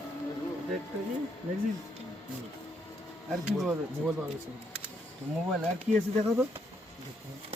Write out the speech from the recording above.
এটা একটা কি ম্যাগজিন? আর কি পাওয়া যাচ্ছে? মোবাইল পাওয়া যাচ্ছে। মোবাইল আর কি আছে দেখো তো।